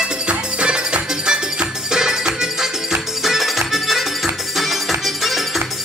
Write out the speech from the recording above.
(no speech)